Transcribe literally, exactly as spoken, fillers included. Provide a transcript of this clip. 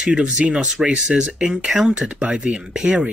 Of Xenos races encountered by the Imperium.